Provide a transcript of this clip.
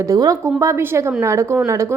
தூரம் கும்பாபிஷேகம் நடக்கும்.